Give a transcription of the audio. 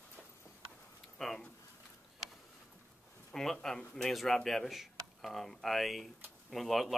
My name is Rob Dabish. I one of the